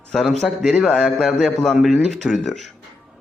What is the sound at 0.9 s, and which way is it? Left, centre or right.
Speech, centre.